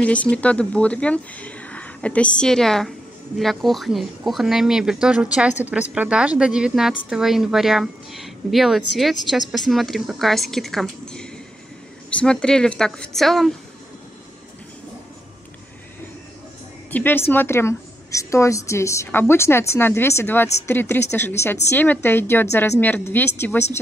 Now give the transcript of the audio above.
Здесь метод Будбин. Это серия для кухни, кухонная мебель. Тоже участвует в распродаже до 19 января. Белый цвет. Сейчас посмотрим, какая скидка. Смотрели так в целом. Теперь смотрим, что здесь. Обычная цена 223 367. Это идет за размер 280.